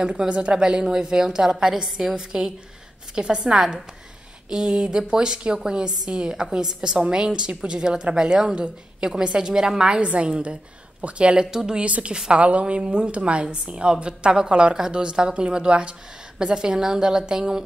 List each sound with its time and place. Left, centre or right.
0.0 s a woman's voice: centre
11.3 s a woman's voice: centre
11.8 s a woman's voice: right